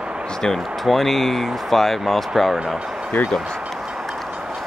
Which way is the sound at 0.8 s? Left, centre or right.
Centre.